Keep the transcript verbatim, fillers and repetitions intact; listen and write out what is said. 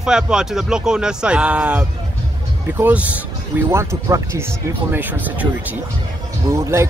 Firepower to the block owner's side. Uh, because we want to practice information security, we would like.